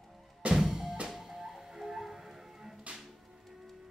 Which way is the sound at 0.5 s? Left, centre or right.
Centre.